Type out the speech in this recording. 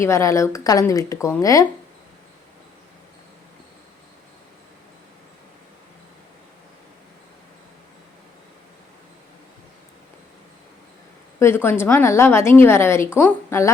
வர அளவுக்கு கலந்து விட்டுக்கோங்க. இப்போ இது கொஞ்சமாக நல்லா வதங்கி வர வரைக்கும் நல்லா